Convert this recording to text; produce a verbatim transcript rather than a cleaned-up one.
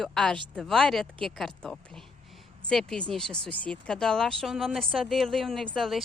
Аж два рядки картоплі. Це пізніше сусідка дала, що вони садили, у них залишилося.